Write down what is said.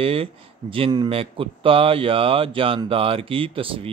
जिनमें कुत्ता या जानदार की तस्वीर।